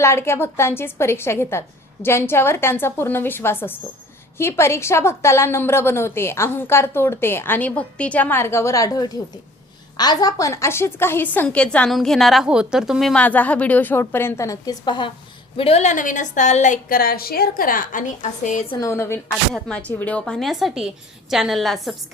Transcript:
लाडक्या भक्तांचीच परीक्षा घेतात, ज्यांच्यावर त्यांचा पूर्ण विश्वास असतो. ही परीक्षा भक्ताला नम्र बनवते, अहंकार तोडते आणि भक्तीच्या मार्गावर आढळ ठेवते. आज आपण असेच काही संकेत जाणून घेणार आहोत, तर तुम्ही माझा हा व्हिडिओ शेवटपर्यंत नक्कीच पहा. व्हिडिओला नवीन असताल लाईक करा, शेअर करा आणि असेच नवनवीन अध्यात्माचे व्हिडिओ पाहण्यासाठी चॅनलला सबस्क्राईब.